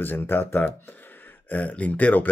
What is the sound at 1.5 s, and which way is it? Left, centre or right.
Speech, left.